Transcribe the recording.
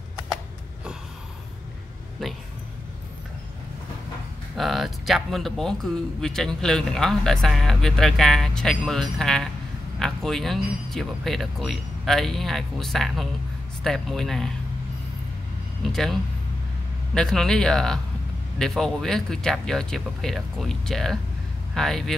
នេះចាប់មុនដំបូងគឺវាចេញភ្លើងទាំងអស់ដោយសារវាត្រូវការ check មើលថាអាគុយហ្នឹងជាប្រភេទអាគុយអីហើយគួរសាកក្នុង step មួយណា។អញ្ចឹងនៅក្នុងនេះ default វាគឺចាប់យកជាប្រភេទអាគុយ gel ហើយវា។